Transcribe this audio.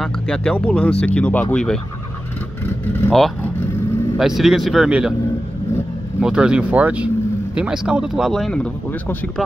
Tem até ambulância aqui no bagulho, velho. Ó. Vai, se liga nesse vermelho, ó. Motorzinho forte. Tem mais carro do outro lado lá ainda, mano. Vou ver se consigo ir pra